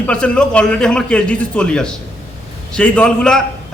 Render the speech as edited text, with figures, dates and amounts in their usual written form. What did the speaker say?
Percent লোক already আমার KSDC চলে আসছে। সেই দলগুলা।